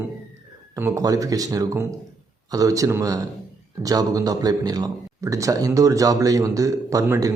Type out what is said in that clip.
நம்ம குவாலிஃபிகேஷன் இருக்கும், அதை வச்சு நம்ம ஜாபுக்கு வந்து அப்ளை பண்ணிடலாம். பட் எந்த ஒரு ஜாப்லேயும் வந்து பர்மனெண்ட்.